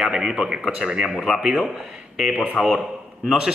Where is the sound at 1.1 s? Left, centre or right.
Centre.